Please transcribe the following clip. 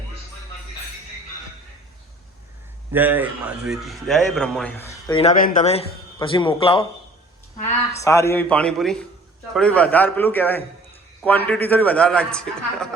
જય મા જોઈતી, જય બ્રહ્મણી. તો ઈનાબેન, તમે પછી મોકલાવો. હા. સારી એવી પાણીપુરી, થોડી વધારે, પેલું કહેવાય, ક્વોન્ટિટી થોડી વધારે રાખજે.